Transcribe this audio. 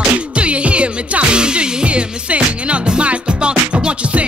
Do you hear me talking? Do you hear me singing on the microphone? I want you to sing.